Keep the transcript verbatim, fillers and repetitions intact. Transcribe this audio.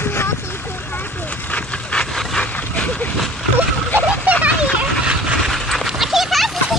You can't pass it.